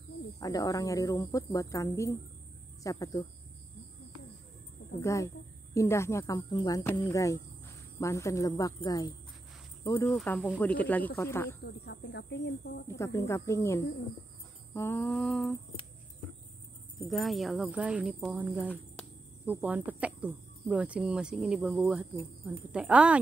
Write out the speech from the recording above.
Ada orang nyari rumput buat kambing. Siapa tuh? Guys, indahnya kampung Banten, guys. Banten Lebak, guys. Waduh, kampungku dikit lagi kota. Itu dikapling-kaplingin, Po. Dikapling-kaplingin. Oh. Guys, ya Allah, guys, ini pohon, guys. Tuh pohon petek tuh. Belum masing-masing ini belum buah tuh, pohon petek. Ah.